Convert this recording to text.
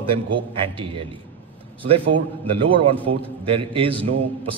Them go anteriorly. So therefore, in the lower 1/4, there is no